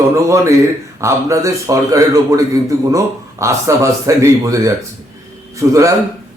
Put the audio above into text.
জনগণের আপনাদের সরকারের ওপরে কিন্তু কোনো আস্থা ফাস্থা নেই বোঝা যাচ্ছে। সুতরাং